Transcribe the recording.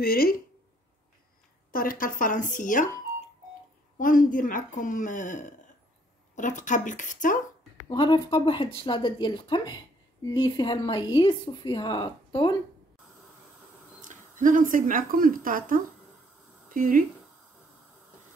Purée الطريقة الفرنسية، وغندير معكم رفقه بالكفته، وغنرافقها بواحد الشلاضه ديال القمح اللي فيها ال maïs وفيها الطون. هنا غنصايب معكم البطاطا purée.